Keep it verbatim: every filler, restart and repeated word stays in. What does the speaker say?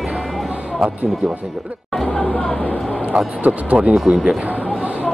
あっち抜けませんけどね。あっちちょっと通りにくいんで。